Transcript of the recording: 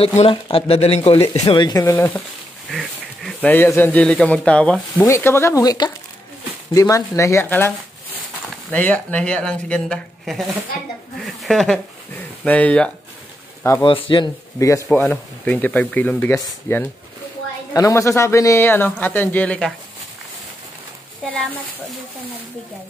Balik mo na at dadaling ko ulit. Sabay ka na lang. Nahiya si Angelica magtawa. Bungi ka baga? Bungi ka? Hindi man, nahiya ka lang. Nahiya lang si Ganda. Nahiya. Tapos yun, bigas po ano, 25 kilong bigas. Yan. Anong masasabi ni ano, Ate Angelica? Salamat po doon sa nagbigay.